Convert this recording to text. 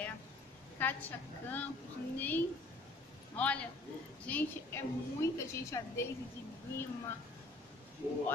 Kátia Campos, nem... Olha, gente, é muita gente, a Deise de Lima.